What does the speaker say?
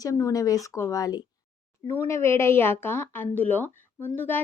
నూనె వేసుకోవాలి. నూనె వేడయ్యాక అందులో ముందుగా.